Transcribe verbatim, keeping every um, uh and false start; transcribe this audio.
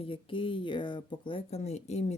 Який е, покликаний імітувати.